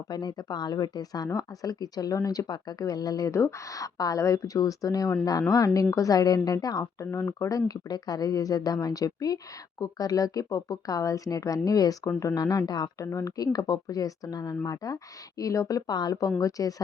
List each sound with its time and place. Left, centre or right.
0.1 s speech: left
7.0 s speech: left
15.9 s speech: left